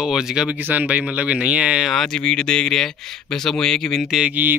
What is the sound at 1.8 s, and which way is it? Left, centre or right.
Speech, centre.